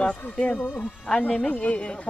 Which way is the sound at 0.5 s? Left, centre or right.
Left.